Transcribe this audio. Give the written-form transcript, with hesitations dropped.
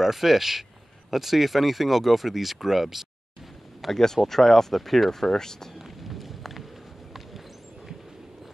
Our fish. Let's see if anything will go for these grubs. I guess we'll try off the pier first.